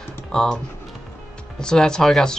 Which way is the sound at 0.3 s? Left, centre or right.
Centre.